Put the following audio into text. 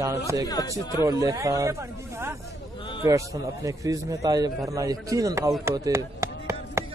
जानिब से एक अच्छी थ्रो लेकर बैट्समैन अपने क्रीज में था, ये भरना यकीनन आउट होते।